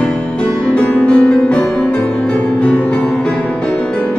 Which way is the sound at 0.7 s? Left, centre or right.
Centre.